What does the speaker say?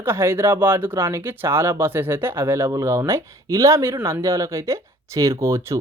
హైదరాబాద్కు రానికి చాలా బస్సెస్ అయితే అవైలబుల్గా ఉన్నాయి. ఇలా మీరు నంద్యాలకు అయితే చేరుకోవచ్చు.